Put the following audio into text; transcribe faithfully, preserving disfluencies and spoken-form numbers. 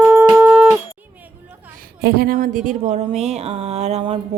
এখানে আমার দিদির বড় মেয়ে আর আমার।